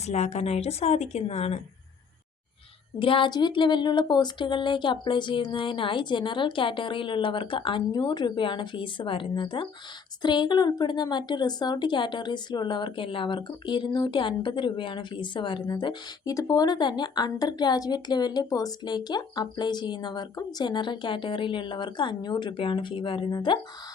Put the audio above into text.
മനസ്സിലാക്കാനായിട്ട് സാധിക്കുന്നതാണ്. ഗ്രാജുവേറ്റ് ലെവലിലുള്ള പോസ്റ്റുകളിലേക്ക് അപ്ലൈ ചെയ്യുന്നതിനായി ജനറൽ കാറ്റഗറിയിലുള്ളവർക്ക് 500 രൂപയാണ് ഫീസ് വരുന്നത്. സ്ത്രീകൾ ഉൾപ്പെടുന്ന മറ്റ് റിസർവ്ഡ് കാറ്റഗറീസിലുള്ളവർക്ക് എല്ലാവർക്കും 250 രൂപയാണ് ഫീസ് വരുന്നത്. ഇതുപോലെ തന്നെ അണ്ടർ ഗ്രാജുവേറ്റ് ലെവലിലെ പോസ്റ്റിലേക്ക് അപ്ലൈ ചെയ്യുന്നവർക്കും ജനറൽ കാറ്റഗറിയിലുള്ളവർക്ക് 500 രൂപയാണ് ഫീ വരുന്നത്.